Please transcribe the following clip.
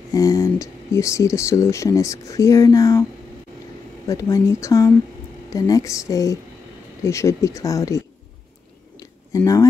And you see the solution is clear now, but when you come the next day, they should be cloudy. And now